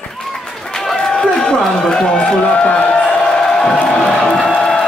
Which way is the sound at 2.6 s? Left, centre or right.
Left.